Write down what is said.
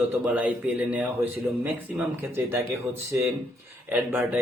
যতবার আইপিএলে নেওয়া হয়েছিল ম্যাক্সিমাম ক্ষেত্রে তাকে হচ্ছে অ্যাডভার্টাইজ।